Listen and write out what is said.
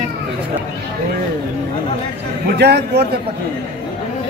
مجاہد گوٹھ دے پٹھے۔